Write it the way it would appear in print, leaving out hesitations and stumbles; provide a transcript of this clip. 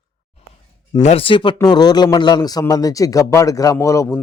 Narsipatnam rural మండలానికి సంబంధించి గబ్బాడు గ్రామంలో.